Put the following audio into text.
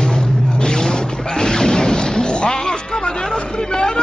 ¡Los caballeros primero!